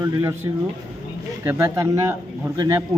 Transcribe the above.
ଡିଲରସିପ୍ରୁ କେବେ ତାର୍ମାନେ ଘରକେ ନାଇଁ।